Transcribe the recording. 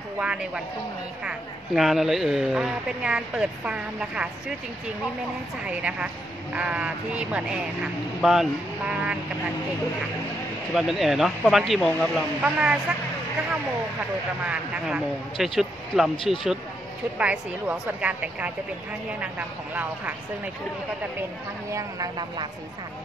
ผู้ว่าในวันพรุ่งนี้ค่ะ งานอะไรเอ่ย เป็นงานเปิดฟาร์มละค่ะ ชื่อจริง ๆ นี่ไม่แน่ใจนะคะที่เหมือนแอร์ค่ะ บ้าน บ้านกำนันเก่งค่ะ ที่บ้านเป็นแอร์เนาะประมาณกี่โมงครับลำ ประมาณสัก9โมงค่ะโดยประมาณนะคะ 5 โมงใช้ชุดลำชื่อชุด ชุดบายสีหลวงส่วนการแต่งกายจะเป็นผ้าเงี้ยงนางดำของเราค่ะ ซึ่งในชุดนี้ก็จะเป็นผ้าเงี้ยงนางดำหลากสีสัน